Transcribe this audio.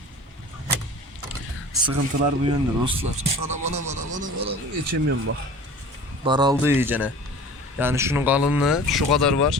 Sıkıntılar bu yönde dostlar. Anam anam anam anam anam, geçemiyorum bak. Daraldı iyicene. Yani şunun kalınlığı şu kadar var.